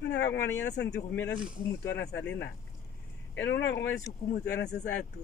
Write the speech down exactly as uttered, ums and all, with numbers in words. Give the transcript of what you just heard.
Ngwana ga ngwananyana santse go mela sekumutwana sa lenaka, ene o na go ba sekumutwana se sa.